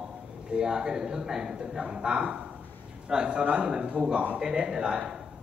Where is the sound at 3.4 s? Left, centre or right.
Right.